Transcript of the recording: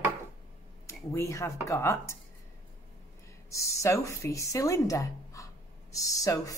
We have got Sophie Cylinder.